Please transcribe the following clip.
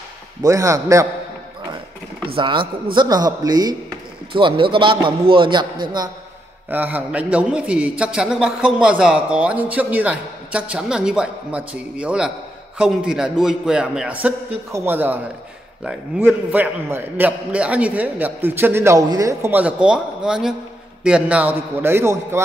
Với hàng đẹp, giá cũng rất là hợp lý. Chứ còn nếu các bác mà mua nhặt những hàng đánh đống ấy thì chắc chắn các bác không bao giờ có những chiếc như này, chắc chắn là như vậy. Mà chỉ yếu là không thì là đuôi què mẻ sứt, chứ không bao giờ lại nguyên vẹn mà đẹp đẽ như thế, đẹp từ chân đến đầu như thế, không bao giờ có các bác nhé. Tiền nào thì của đấy thôi các bác.